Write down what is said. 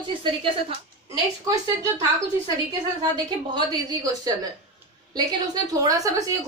कुछ इस तरीके से था। नेक्स्ट क्वेश्चन जो था कुछ इस तरीके से था। देखिए बहुत इजी क्वेश्चन है, लेकिन उसने थोड़ा सा बस ये।